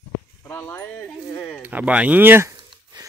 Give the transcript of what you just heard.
Pra lá é... A bainha.